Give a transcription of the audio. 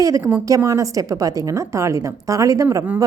இதுக்கு முக்கியமான ஸ்டெப்பு பார்த்திங்கன்னா தாளிதம். தாளிதம் ரொம்ப